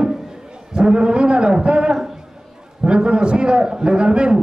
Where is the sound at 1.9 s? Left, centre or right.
Centre.